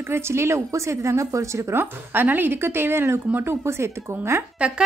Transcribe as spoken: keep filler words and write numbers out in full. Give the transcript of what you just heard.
இருக்கிற சில்லியில் உப்பு சேர்த்து தாங்க பொரிச்சிருக்கிறோம். அதனால் இதுக்கு தேவையான அளவுக்கு மட்டும் உப்பு சேர்த்துக்கோங்க. தக்காளி.